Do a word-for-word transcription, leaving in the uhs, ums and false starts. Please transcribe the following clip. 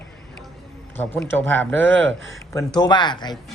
ขอบคุณเจ้าภาพเด้อเพิ่นโทรมาให้